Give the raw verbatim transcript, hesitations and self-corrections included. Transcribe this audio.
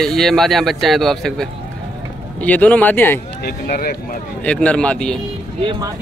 ये मादियाँ बच्चा हैं तो आप सकते हैं। ये दोनों मादियाँ हैं, एक नर एक मादी। एक नर मादी है। ये मादी।